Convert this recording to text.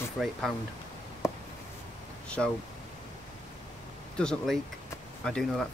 For £8. So, doesn't leak. I do know that.